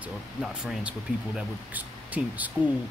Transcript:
or not friends, but people that would team school.